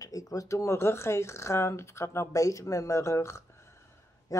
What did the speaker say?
Ik was door mijn rug heen gegaan. Het gaat nou beter met mijn rug. Ja.